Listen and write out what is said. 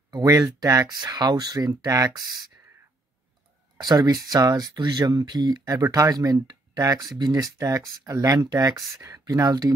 Wealth tax, house rent tax, service charge, tourism fee, advertisement tax, business tax, land tax, penalty.